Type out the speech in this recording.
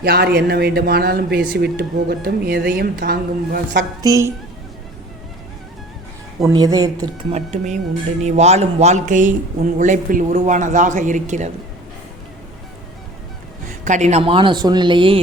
யார் என்ன வேண்டுமானாலும் பேசிவிட்டு போகட்டும், எதையும் தாங்கும் சக்தி உன் இதயத்திற்கு மட்டுமே உண்டு. நீ வாழும் வாழ்க்கை உன் உழைப்பில் உருவானதாக இருக்கிறது. கடினமான சூழ்நிலையை.